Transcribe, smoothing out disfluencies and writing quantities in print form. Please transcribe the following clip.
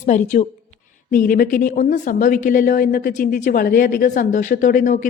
സ്മരിച്ചു. നീലിമക്കിനി ഒന്നും സംഭവിക്കില്ലല്ലോ എന്നൊക്കെ ചിന്തിച്ച് വളരെയധികം സന്തോഷത്തോടെ നോക്കി.